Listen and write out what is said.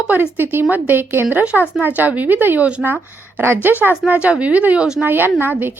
परिस्थितीमध्ये केंद्र शासनाच्या विविध योजना, राज्य शासनाच्या विविध योजना यांना देखील.